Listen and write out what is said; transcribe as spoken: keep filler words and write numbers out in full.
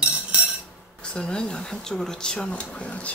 육수는 한쪽으로 치워놓고요.